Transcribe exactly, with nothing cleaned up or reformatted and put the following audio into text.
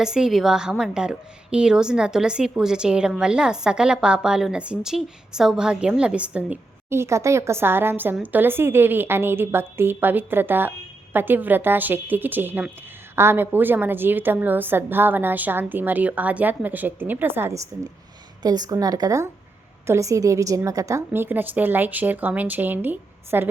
తులసి వివాహం అంటారు. ఈ రోజున తులసి పూజ చేయడం వల్ల సకల పాపాలు నశించి సౌభాగ్యం లభిస్తుంది. ఈ కథ యొక్క సారాంశం: తులసీదేవి అనేది భక్తి, పవిత్రత, పతివ్రత శక్తికి చిహ్నం. ఆమె పూజ మన జీవితంలో సద్భావన, శాంతి మరియు ఆధ్యాత్మిక శక్తిని ప్రసాదిస్తుంది. తెలుసుకున్నారు కదా తులసీదేవి జన్మకథ. మీకు నచ్చితే like, share, comment చేయండి. సర్వే.